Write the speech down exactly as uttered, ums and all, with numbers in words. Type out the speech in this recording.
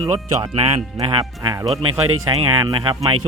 รถจอดนานนะครับอ่ารถไม่ค่อยได้ใช้งานนะครับไม่